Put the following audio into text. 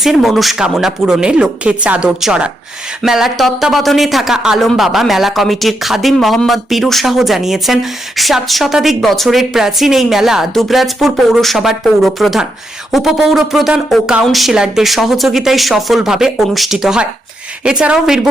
মনস্কামনা পূরণের লক্ষ্যে চাদর চড়ান। মেলার তত্ত্বাবধানে থাকা আলম বাবা মেলা কমিটির খাদিম মোহাম্মদ পিরু শাহ জানিয়েছেন, ৭ শতাধিক বছরের প্রাচীন এই মেলা দুবরাজপুর পৌরসভার পৌরপ্রধান, উপপৌরপ্রধান ও কাউন্সিলরদের সহযোগিতায় সফলভাবে অনুষ্ঠিত হয়। এছাড়াও বীরভূম।